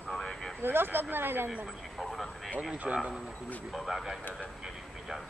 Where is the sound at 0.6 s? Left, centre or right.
Right.